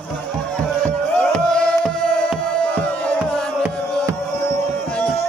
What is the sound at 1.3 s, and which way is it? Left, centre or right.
Music, centre.